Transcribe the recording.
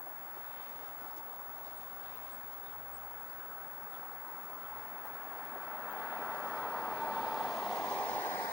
(no speech)